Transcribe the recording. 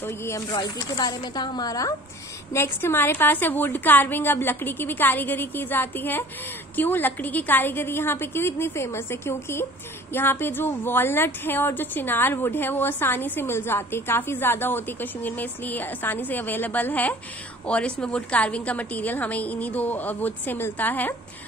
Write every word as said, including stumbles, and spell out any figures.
तो ये एम्ब्रॉयडरी के बारे में था हमारा। नेक्स्ट हमारे पास है वुड कार्विंग। अब लकड़ी की भी कारीगरी की जाती है। क्यों लकड़ी की कारीगरी यहाँ पे क्यों इतनी फेमस है? क्योंकि यहाँ पे जो वॉलनट है और जो चिनार वुड है वो आसानी से मिल जाती है, काफी ज्यादा होती है कश्मीर में, इसलिए आसानी से अवेलेबल है। और इसमें वुड कार्विंग का मटेरियल हमें इन्हीं दो वुड से मिलता है।